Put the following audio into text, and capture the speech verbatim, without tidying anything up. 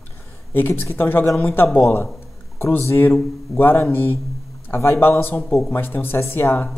Equipes que estão jogando muita bola: Cruzeiro, Guarani, Avaí balança um pouco, mas tem o C S A,